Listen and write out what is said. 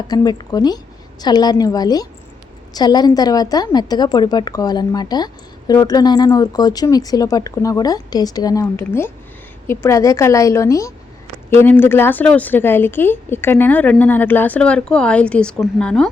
పక్కన పెట్టుకొని చల్లారనివ్వాలి. చల్లారిన తర్వాత మెత్తగా పొడి పట్టుకోవాలన్నమాట. రోట్లోనైనా నూరుకోవచ్చు, మిక్సీలో పట్టుకున్నా కూడా టేస్ట్గానే ఉంటుంది. ఇప్పుడు అదే కళాయిలోని 8 గ్లాసుల ఉసిరికాయలకి ఇక్కడ నేను 2.5 గ్లాసుల వరకు ఆయిల్ తీసుకుంటున్నాను.